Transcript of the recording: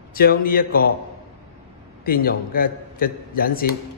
將呢一個電容嘅引線。